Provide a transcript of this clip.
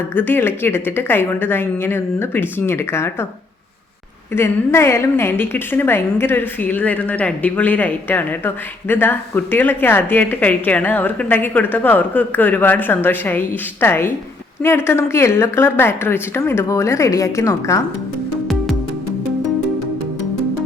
പകുതി ഇളക്കി എടുത്തിട്ട് കൈകൊണ്ട് ഇതാ ഇങ്ങനെ ഒന്ന് പിടിച്ചിങ്ങെടുക്കാം കേട്ടോ. ഇതെന്തായാലും 90 കിഡ്സിന് ഭയങ്കര ഒരു ഫീൽ തരുന്ന ഒരു അടിപൊളി ഒരു ഐറ്റമാണ് കേട്ടോ. ഇതാ കുട്ടികളൊക്കെ ആദ്യമായിട്ട് കഴിക്കുകയാണ്. അവർക്കുണ്ടാക്കി കൊടുത്തപ്പോൾ അവർക്കൊക്കെ ഒരുപാട് സന്തോഷമായി, ഇഷ്ടമായി. ഇനി അടുത്ത നമുക്ക് yellow colour batter വെച്ചിട്ടും ഇതുപോലെ റെഡിയാക്കി നോക്കാം.